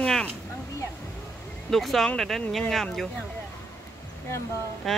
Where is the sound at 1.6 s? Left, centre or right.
Centre.